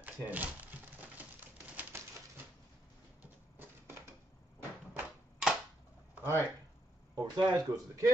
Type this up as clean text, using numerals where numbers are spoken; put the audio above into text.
tin. All right. Oversized goes to the